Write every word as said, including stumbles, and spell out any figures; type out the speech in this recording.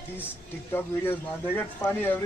These TikTok videos, man, they get funny every.